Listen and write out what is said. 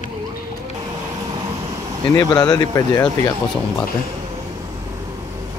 Ini berada di PJL 304 ya.